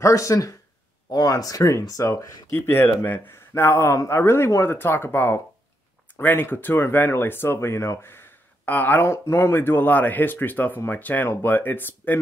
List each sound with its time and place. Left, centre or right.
0.0 s speech: left
2.5 s speech: left
9.0 s speech: left